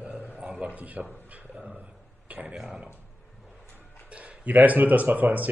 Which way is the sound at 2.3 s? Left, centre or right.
Right.